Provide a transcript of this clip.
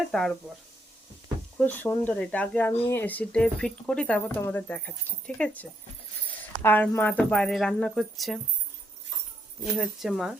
তারপর খুব সুন্দর এটা। আগে আমি এসিতে ফিট করি, তারপর তোমাদের দেখাচ্ছি, ঠিক আছে? আর মা তো বাইরে রান্না করছে, এই হচ্ছে মা।